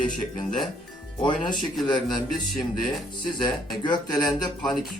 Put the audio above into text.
Şeklinde. Oynanış şekillerinden biz şimdi size Gökdelen'de Panik.